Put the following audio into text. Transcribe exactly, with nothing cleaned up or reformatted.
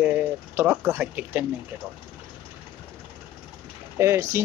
えー、トラック入ってきてんねんけど、えー、新